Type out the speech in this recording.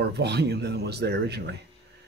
volume than was there originally.